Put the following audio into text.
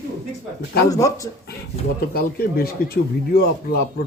মানুষ ভাবছে। গতকালকে বেশ কিছু ভিডিও আপনারা আপলোড।